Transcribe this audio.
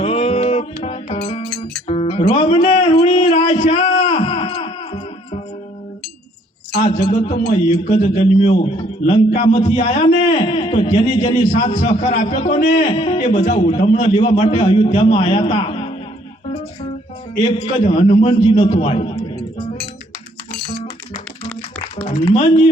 રોમને ઋણી રાશા. આ જગતમાં એક જ જન્મ્યો. લંકામાંથી આયા ને તો જેની જેની સાથ સહકાર આપ્યો તો ને એ બધા ઓઢમણા લેવા માટે અયોધ્યામાં આયા હતા. એક જ હનુમાનજી નતો આવ્યો. હનુમાનજી.